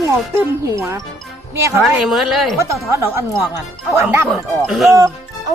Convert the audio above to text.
งอกเต็มหัว แม่เขา ถอนให้หมดเลย ว่าต้องถอนดอกอันงอกน่ะเอาอันดำมันออก เออ